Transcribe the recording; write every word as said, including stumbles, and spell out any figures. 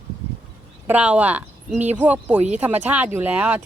เราอะมีพวกปุ๋ยธรรมชาติอยู่แล้วอะ